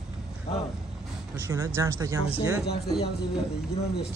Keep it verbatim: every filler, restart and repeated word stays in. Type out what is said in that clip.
Ha. Toshkent viloyati Jamshid akamizga. Jamshid akamizga berdi yigirma besh.